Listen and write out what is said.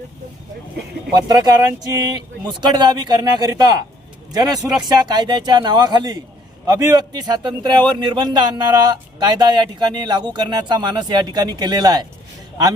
पत्रकारांची मुस्कटदाबी करण्याकरिता जनसुरक्षा कायद्याच्या नावाखाली अभिव्यक्ती स्वातंत्र्यावर निर्बंध आणणारा कायदा या ठिकाणी लागू करण्याचा मानस या ठिकाणी केलेला आहे. आम्ही.